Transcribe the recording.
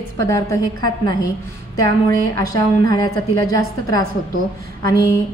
पदार्थ हे खात नाही, त्यामुळे अशा उन्हाळ्याचा तिला जास्त त्रास होतो आणि.